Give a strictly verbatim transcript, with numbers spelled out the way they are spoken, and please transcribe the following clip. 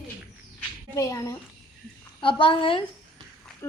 ആണ്. അപ്പം അങ്ങ്.